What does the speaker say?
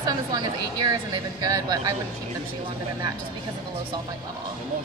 Some as long as 8 years, and they've been good, but I wouldn't keep them any longer than that just because of the low sulfite level.